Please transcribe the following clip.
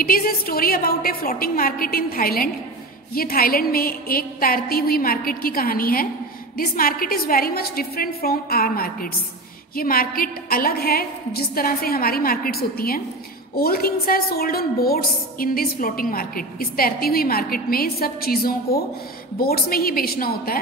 It is a story about a floating market in Thailand. ये Thailand में एक तैरती हुई मार्केट की कहानी है। This market is very much different from our markets. ये मार्केट अलग है जिस तरह से हमारी मार्केट्स होती हैं। All things are sold on boats in this floating market. इस तैरती हुई मार्केट में सब चीज़ों को बोट्स में ही बेचना होता है।